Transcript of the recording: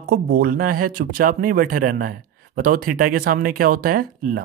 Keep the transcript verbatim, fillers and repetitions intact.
आपको बोलना है, चुपचाप नहीं बैठे रहना है। बताओ थीटा के सामने क्या होता है? लंब।